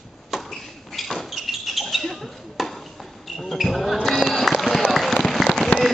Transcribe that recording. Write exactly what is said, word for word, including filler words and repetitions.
Two zero.